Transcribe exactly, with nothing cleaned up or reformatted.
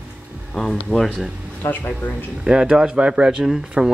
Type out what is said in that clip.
Um, what is it? Dodge Viper engine. Yeah, Dodge Viper engine from